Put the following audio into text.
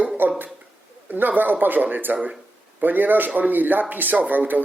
Od nowa oparzony cały, ponieważ on mi lapisował tą